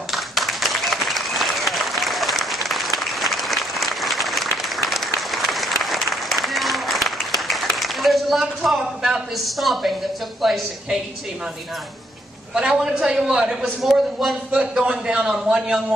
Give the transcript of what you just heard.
Now, there's a lot of talk about this stomping that took place at KET Monday night. But I want to tell you what, it was more than one foot going down on one young